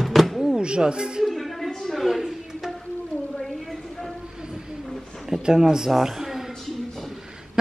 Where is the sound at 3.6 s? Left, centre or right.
Centre.